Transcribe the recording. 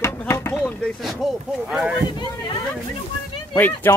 Come help pull him, Jason. Pull, pull, pull. Wait, don't.